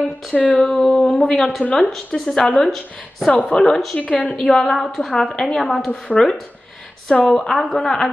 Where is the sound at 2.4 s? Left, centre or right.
Left.